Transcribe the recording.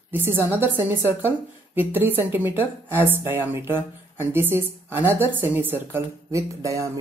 This is another semicircle with 3 cm as diameter, and this is another semicircle with diameter.